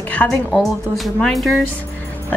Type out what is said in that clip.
Having all of those reminders,